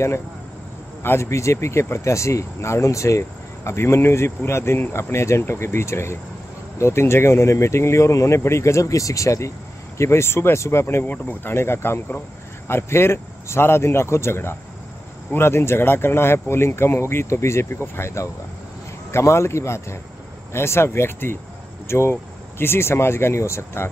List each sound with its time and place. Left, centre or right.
1.0 s speech: left
11.1 s speech: left
11.5 s speech: left